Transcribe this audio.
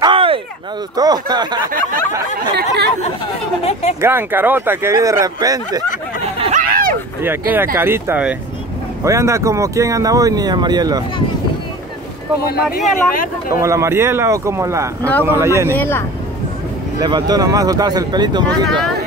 ¡Ay! Me asustó. Gran carota que vi de repente. Y aquella carita, ve. Hoy anda como quien anda hoy, niña Mariela. Como Mariela. ¿Como la Mariela o como la, no, como la Jenny? Mariela. Le faltó nomás soltarse el pelito un poquito.